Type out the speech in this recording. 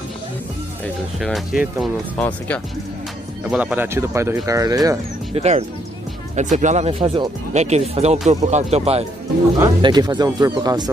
Aí, tô chegando aqui, estamos no falso aqui, ó. Eu vou lá para Paraty do pai do Ricardo aí, ó. Ricardo, antes de você ir pra lá, vem aqui fazer um tour pro carro do teu pai. Vem aqui fazer um tour pro carro do seu